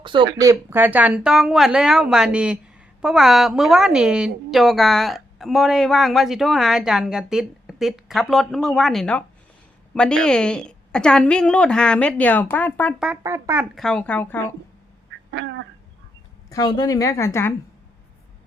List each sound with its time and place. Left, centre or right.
0.0 s a woman's voice: right; by 13.1 s centre
13.1 s a woman's voice: centre
15.3 s duck: right
16.5 s a woman's voice: centre